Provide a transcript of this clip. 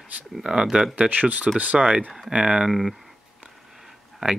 That shoots to the side, and I